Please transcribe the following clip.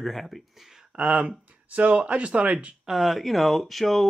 Happy. So I just thought I'd, you know, show